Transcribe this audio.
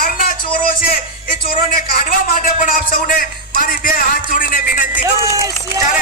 બહારના ચોરો છે એ ચોરોને કાઢવા માટે પણ આપ સૌને મારી બે હાથ જોડીને વિનંતી કરું છું. જ્યારે